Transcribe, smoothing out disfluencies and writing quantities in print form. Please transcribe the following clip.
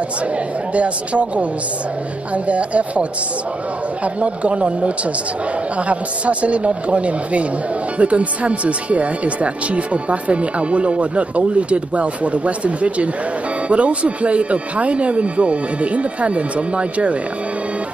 Their struggles and their efforts have not gone unnoticed and have certainly not gone in vain. The consensus here is that Chief Obafemi Awolowo not only did well for the Western region, but also played a pioneering role in the independence of Nigeria.